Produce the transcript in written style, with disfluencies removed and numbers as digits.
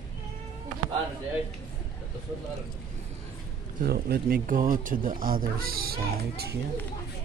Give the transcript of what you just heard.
So let me go to the other side here.